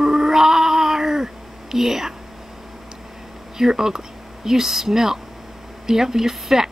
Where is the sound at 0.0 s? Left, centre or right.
Centre.